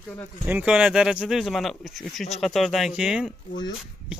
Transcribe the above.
Imkoniyat darajada o'zi mana 3-qatordan keyin o'yib.